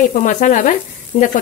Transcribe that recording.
இப்போ மசாலாவை இந்த